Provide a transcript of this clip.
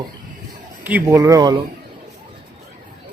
কি বলবে বলো?